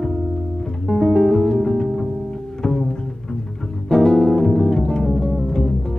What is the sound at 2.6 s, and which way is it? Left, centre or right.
Bowed string instrument, centre.